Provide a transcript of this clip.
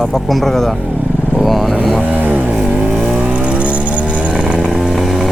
ఆ పక్క ఉండరు కదా. ఓ.